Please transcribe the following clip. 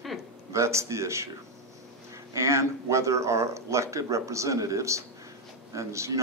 That's the issue. And whether our elected representatives, and as you